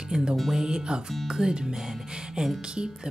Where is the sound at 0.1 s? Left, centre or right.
Right.